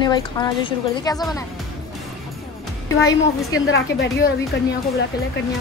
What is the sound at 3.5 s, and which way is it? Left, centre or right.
Speech, left.